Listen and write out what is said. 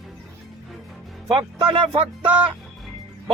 ફક્ત ને ફક્ત.